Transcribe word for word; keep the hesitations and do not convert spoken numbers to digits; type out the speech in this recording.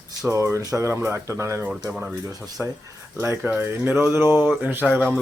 So ఇన్స్టాగ్రామ్లో actor Nani అని కొడితే మన వీడియోస్ వస్తాయి. లైక్ ఇన్ని రోజులు ఇన్స్టాగ్రామ్లో.